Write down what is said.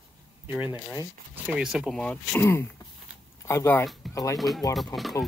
You're in there, right? It's gonna be a simple mod. I've got a lightweight water pump.